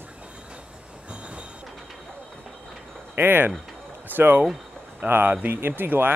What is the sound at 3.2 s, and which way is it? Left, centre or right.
Speech, right.